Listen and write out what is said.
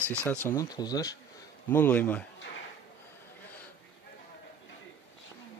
300 сомон, тозаш мулоима.